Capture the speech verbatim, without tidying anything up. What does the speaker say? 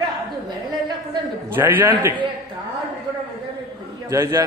அது விரலெல்லாம் கூட அந்த Gigantic. கால் கூட வந்து பெரிய Gigantic.